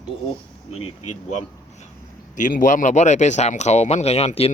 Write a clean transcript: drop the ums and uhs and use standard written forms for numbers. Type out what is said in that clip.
โอ้ มันนี่ตีนบวม ตีนบวมแล้วบ่ได้ไปสามเขา มันก็ย้อนตีน